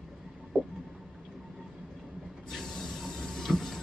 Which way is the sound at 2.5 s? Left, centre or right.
Centre.